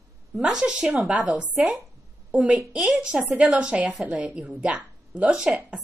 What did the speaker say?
מה ששמעון בא ועושה, הוא מעיד שהשדה לא שייכת ליהודה. לא.